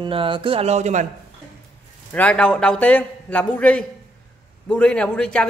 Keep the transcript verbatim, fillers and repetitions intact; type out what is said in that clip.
Cứ alo cho mình. Rồi đầu đầu tiên là bugi. Bugi này bugi cha.